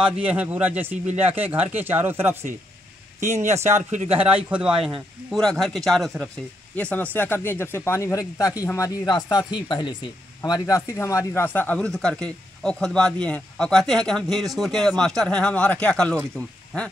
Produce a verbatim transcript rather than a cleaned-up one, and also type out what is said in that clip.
दिए हैं पूरा जेसीबी ले के घर के चारों तरफ से तीन या चार फीट गहराई खुदवाए हैं पूरा घर के चारों तरफ से। ये समस्या कर दिए जब से पानी भरे, ताकि हमारी रास्ता थी पहले से, हमारी रास्ते थी, हमारी रास्ता अवरुद्ध करके और खुदवा दिए हैं। और कहते हैं कि हम भीड़ स्कूल के मास्टर हैं, हमारा क्या कर लोगे तुम, हैं।